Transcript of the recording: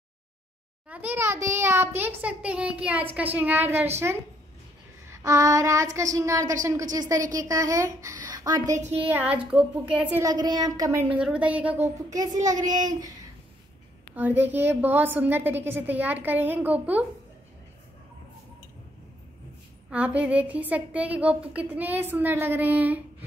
राधे राधे। आप देख सकते हैं कि आज का श्रृंगार दर्शन, और आज का श्रृंगार दर्शन कुछ इस तरीके का है। और देखिए आज गोपू कैसे लग रहे हैं, आप कमेंट में ज़रूर बताइएगा गोपू कैसे लग रहे हैं। और देखिए बहुत सुंदर तरीके से तैयार करे हैं गोपू। आप ये देख ही सकते हैं कि गोपू कितने सुंदर लग रहे हैं।